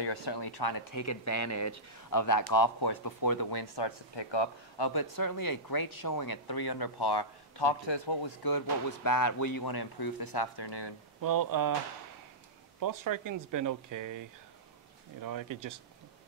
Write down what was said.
You're certainly trying to take advantage of that golf course before the wind starts to pick up. But certainly a great showing at 3 under par. Talk to us, what was good, what was bad, what do you want to improve this afternoon? Well, ball striking's been okay. You know, I could just